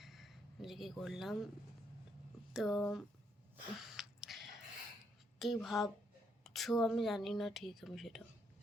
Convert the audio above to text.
যে কী করলাম। তো কী ভাবছো আমি জানি না ঠিক আমি সেটা।